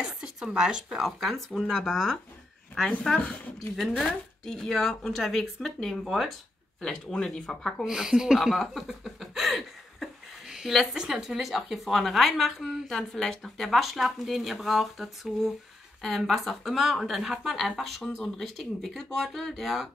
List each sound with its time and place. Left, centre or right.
0.0 s speech: centre
1.5 s speech: centre
3.2 s speech: left
3.9 s a woman's voice: centre
6.8 s a woman's voice: centre
7.8 s a woman's voice: centre